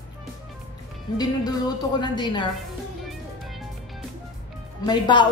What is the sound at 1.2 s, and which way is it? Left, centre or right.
A woman's voice, centre.